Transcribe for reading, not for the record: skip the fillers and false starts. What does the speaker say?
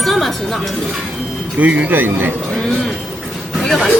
유자 맛이 나. 여기 유자 있네. 되게 맛있어.